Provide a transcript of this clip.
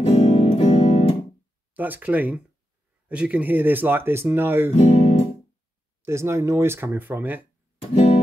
That's clean. As you can hear, there's no noise coming from it.